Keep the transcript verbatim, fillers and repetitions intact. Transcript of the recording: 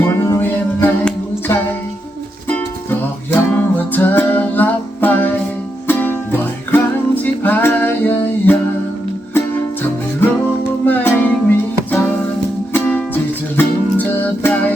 วนเวียนในหัวใจ ตอกย้ำว่าเธอลับไป บ่อยครั้งที่พยายาม ทำให้รู้ว่าไม่มีทาง ที่จะลืมเธอได้。